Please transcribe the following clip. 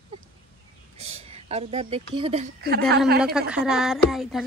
और उधर देखिए, उधर हम लोग का खरा आ रहा है इधर।